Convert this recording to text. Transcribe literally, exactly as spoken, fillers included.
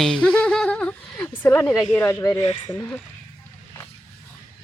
সোলানির আগে রস বাইরে আসছে না।